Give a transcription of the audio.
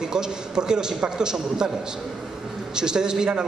Porque los impactos son brutales. Si ustedes miran